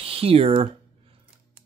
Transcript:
Here.